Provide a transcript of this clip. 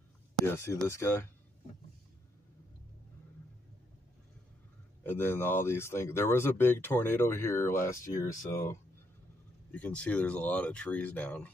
Yeah, see this guy? And then all these things. There was a big tornado here last year, so you can see there's a lot of trees down.